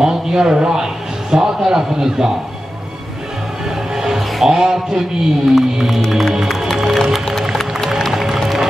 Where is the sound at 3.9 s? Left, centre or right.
Centre.